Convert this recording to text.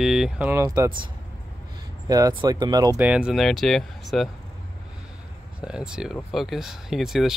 I don't know if that's, yeah, that's like the metal bands in there too. So let's see if it'll focus. You can see the